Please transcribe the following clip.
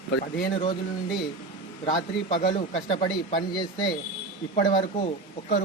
15 రోజుల నుండి రాత్రి పగలు కష్టపడి పనిచేస్తే ఇప్పటి వరకు ఒక్క.